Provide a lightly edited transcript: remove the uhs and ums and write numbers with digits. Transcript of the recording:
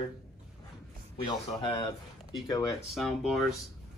We also have EcoX sound bars.